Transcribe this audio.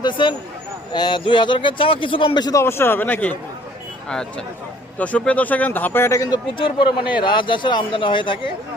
বলতেছেন 2000 কে চাওয়া, কিছু কম বেশি তো অবশ্যই হবে নাকি? আচ্ছা, তো সুপ্রিয় দর্শক, ধাপের হাটে কিন্তু প্রচুর পরিমাণে রাজহাঁসের আমদানি হয়ে থাকে।